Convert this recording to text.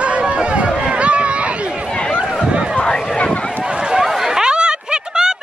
Ella, pick him up,